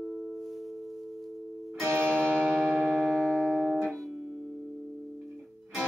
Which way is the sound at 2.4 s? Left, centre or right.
Centre.